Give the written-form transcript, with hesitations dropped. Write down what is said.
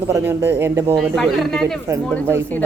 പറഞ്ഞുകൊണ്ട് എന്റെ ബോബന്റെ ഇൻറ്റിമേറ്റ് ഫ്രണ്ടും വൈഫും.